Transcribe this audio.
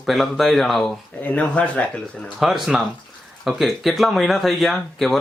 પહેલા તો તમે જણાવો. એનું હર્ષ રાખેલું છે નામ. હર્ષ નામ, ઓકે. કેટલા મહિના થઈ ગયા કે?